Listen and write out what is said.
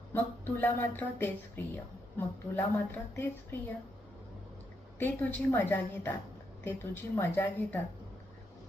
मग तुला मात्र तेच प्रिय, मग तुला मात्र तेच प्रिय. ते तुझी मजा घेतात, ते तुझी मजा घेतात.